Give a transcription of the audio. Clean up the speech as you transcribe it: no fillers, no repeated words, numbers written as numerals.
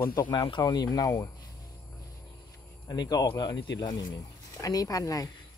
ฝนตกน้ำเข้านี่มันเน่า อันนี้ก็ออกแล้ว อันนี้ติดแล้วนี่ อันนี้พันธุ์อะไร?